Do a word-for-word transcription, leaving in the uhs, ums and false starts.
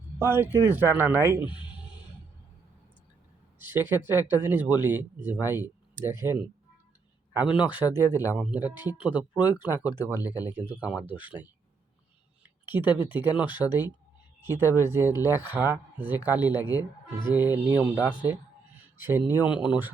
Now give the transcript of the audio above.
অনেকেরই জানা নাই। সেক্ষেত্রে একটা জিনিস বলি যে ভাই দেখেন, আমি নকশা দিয়ে দিলাম, আপনারা ঠিক মতো প্রয়োগ না করতে পারলে গেলে কিন্তু আমার দোষ নাই। কিতাবের থেকে নকশা দেই, কিতাবের যে লেখা, যে কালি লাগে, যে নিয়মটা আছে সেই নিয়ম অনুসারে।